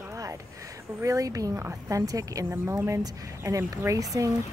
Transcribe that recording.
God, really being authentic in the moment and embracing